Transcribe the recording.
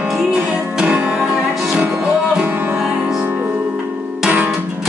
Get through like she always do.